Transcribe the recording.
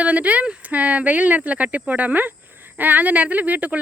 வந்துட்டு வெயில் நேரத்தில் கட்டி போடாமல் அந்த நேரத்தில் வீட்டுக்குள்ளே.